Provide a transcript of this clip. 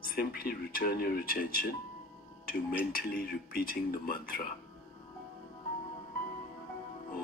Simply return your attention to mentally repeating the mantra.